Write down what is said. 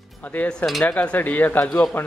आता या संध्याकाळसाठी या काजू आपण.